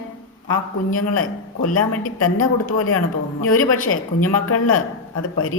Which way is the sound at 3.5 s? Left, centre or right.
Left.